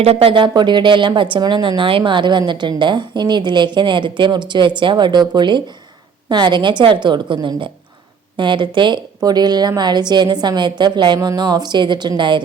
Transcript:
ഇവിടെ ഇപ്പോൾ ഇതാ പൊടിയുടെ എല്ലാം പച്ചമണം നന്നായി മാറി വന്നിട്ടുണ്ട്. ഇനി ഇതിലേക്ക് നേരത്തെ മുറിച്ച് വെച്ച വടുവപ്പുളി നാരങ്ങ ചേർത്ത് കൊടുക്കുന്നുണ്ട്. നേരത്തെ പൊടികളെല്ലാം ആഡ് ചെയ്യുന്ന സമയത്ത് ഫ്ലെയിം ഒന്ന് ഓഫ് ചെയ്തിട്ടുണ്ടായിരുന്നു.